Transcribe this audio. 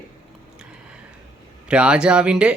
രാജാവിന്റെ